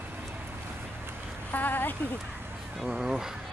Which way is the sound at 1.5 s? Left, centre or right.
Left.